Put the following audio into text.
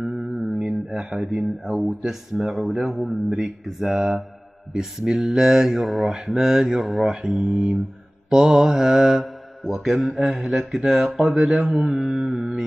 من أحد أو تسمع لهم ركزا. بسم الله الرحمن الرحيم. طه. وكم أهلكنا قبلهم.